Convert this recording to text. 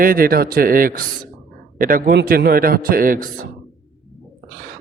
যে এটা হচ্ছে এক্স, এটা গুণ চিহ্ন, এটা হচ্ছে এক্স।